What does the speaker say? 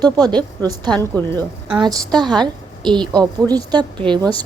পদে প্রস্থান করিল। আজ তাহার এই অপরিচিতা প্রেম।